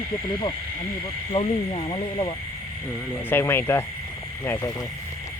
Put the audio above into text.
เก็บไปเลยบ่อันนี้บ่เราลื้อหญ้ามาเละแล้ววะ เออเลย ใส่ใหม่ตัวใหญ่ใส่ใหม่